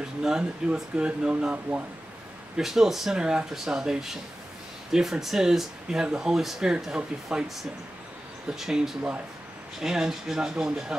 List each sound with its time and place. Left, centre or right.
0.2 s speech: centre
2.5 s speech: centre
8.5 s speech: centre